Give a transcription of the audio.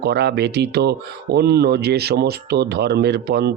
করা ব্যতীত অন্য যে সমস্ত ধর্মের পন্থা।